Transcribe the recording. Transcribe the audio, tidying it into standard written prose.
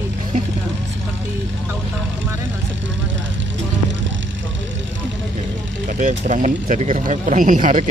Nggak seperti tahun-tahun kemarin lah sebelum ada corona. Tapi kurang menarik.